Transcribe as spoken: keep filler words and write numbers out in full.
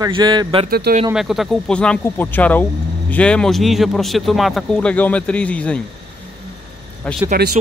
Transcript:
Takže berte to jenom jako takovou poznámku pod čarou, že je možný, že prostě to má takovouhle geometrii řízení. A ještě tady jsou.